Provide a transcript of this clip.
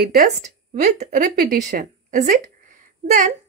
Greatest with repetition, is it? Then